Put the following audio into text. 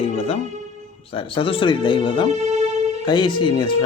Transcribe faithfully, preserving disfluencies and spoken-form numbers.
தைவதம், sorry, சதுஸ்ருதி தைவதம், கைசி.